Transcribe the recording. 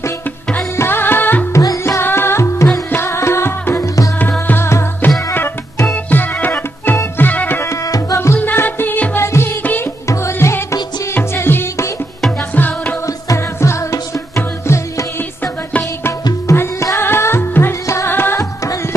الله الله الله الله. بمونه دې ورېږي، ګولۍ دې چې چلېږي، د خاورو سره خاورې شول ټول کلي څه به کېږي؟ الله الله.